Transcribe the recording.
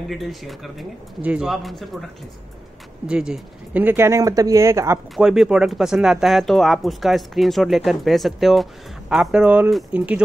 Detail share कर देंगे, तो आप हमसे प्रोडक्ट ले सकते हैं। जी जी, इनके कहने का मतलब ये है कि आपको कोई भी प्रोडक्ट पसंद आता है तो आप उसका स्क्रीनशॉट लेकर भेज सकते हो। आफ्टर ऑल इनकी जो